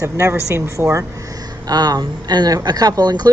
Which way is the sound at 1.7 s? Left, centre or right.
Right.